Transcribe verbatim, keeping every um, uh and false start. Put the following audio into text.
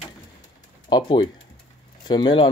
Apoi, femela.